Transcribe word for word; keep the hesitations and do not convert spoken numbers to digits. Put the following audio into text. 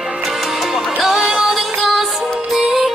너의 모든 것은.